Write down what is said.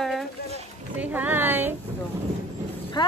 Say hi.